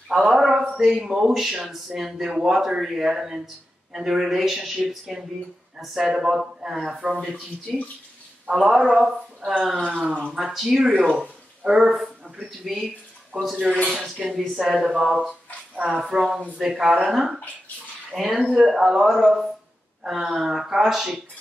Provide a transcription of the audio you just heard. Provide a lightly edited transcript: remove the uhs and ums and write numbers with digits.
A lot of the emotions and the watery element and the relationships can be said about from the Tithi. A lot of material, earth, Prithvi considerations can be said about from the Karana, and a lot of Akashic.